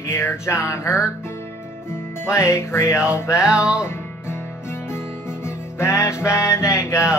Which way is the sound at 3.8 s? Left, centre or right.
Left.